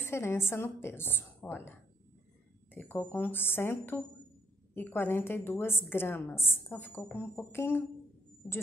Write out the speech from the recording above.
Diferença no peso, olha, ficou com 142 gramas, então ficou com um pouquinho de